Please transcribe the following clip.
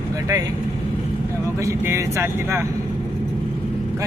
गट आहे, त्यामुळे कशी देवी चालली बा.